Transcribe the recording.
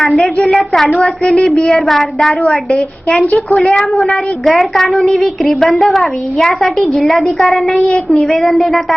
नांदेड जिल्ह्यात चालू असलेली बियर बार, दारू अड्डे यांची खुलेआम होणारी गैरकानूनी विक्री बंद व्हावी यासाठी जिल्हाधिकाऱ्यांनाही एक निवेदन देण्यात आले.